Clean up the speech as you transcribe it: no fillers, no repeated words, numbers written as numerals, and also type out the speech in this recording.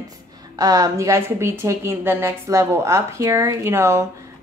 You guys could be taking the next level up here, you know.